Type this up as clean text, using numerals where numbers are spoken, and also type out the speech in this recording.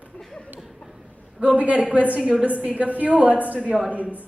Gopika, requesting you to speak a few words to the audience.